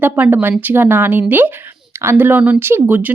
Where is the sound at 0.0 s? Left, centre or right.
Right.